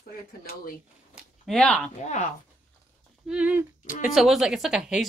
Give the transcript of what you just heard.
It's like a cannoli. Yeah. Yeah. Mm-hmm. It's like a hazelnut.